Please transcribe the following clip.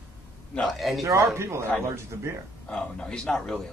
No. There are people that are allergic to beer. Oh, no, he's not really.